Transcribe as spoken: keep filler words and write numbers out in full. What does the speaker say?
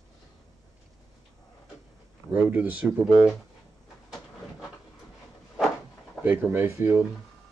Road to the Super Bowl. Baker Mayfield.